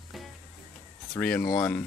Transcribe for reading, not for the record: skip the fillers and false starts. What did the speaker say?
3-in-1.